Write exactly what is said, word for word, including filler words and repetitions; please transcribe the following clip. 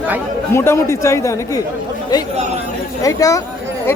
মোটামুটি চাহিদা নাকি? এই এইটা।